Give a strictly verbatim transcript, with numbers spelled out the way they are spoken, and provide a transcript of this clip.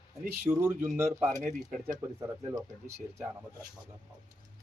आणि शिरूर, जुन्नर, पारनेर इकडच्या परिसरातल्या लोकांची शेअरच्या अनामत रकमा जमा होते.